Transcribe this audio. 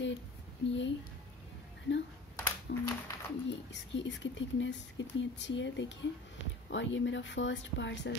ये है ना, ये इसकी थिकनेस कितनी अच्छी है देखिए। और ये मेरा फर्स्ट पार्सल।